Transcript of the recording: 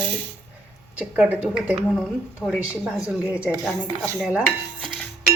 चिकट होते म्हणून थोडीशी भाजून घ्यायची आहेत आणि आपल्याला.